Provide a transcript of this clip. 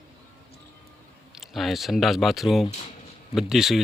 અહીં સંડાસ, બાથરૂમ, બધી સુવિધા.